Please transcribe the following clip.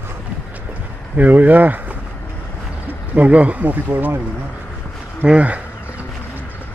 Here we are. More people arriving now. Yeah.